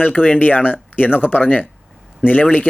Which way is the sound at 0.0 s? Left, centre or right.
Left.